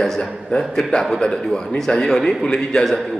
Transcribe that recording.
Ijazah. Kedai pun tak ada jual. Ni saya ni boleh ijazah.